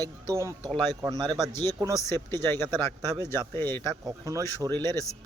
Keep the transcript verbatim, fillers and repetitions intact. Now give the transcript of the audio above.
একদম তলায় কর্নারে বা যে কোনো সেফটি জায়গাতে রাখতে হবে, যাতে এটা কখনোই শরীরের।